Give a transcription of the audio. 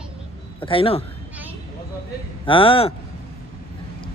ଖାଇନ? ହଁ।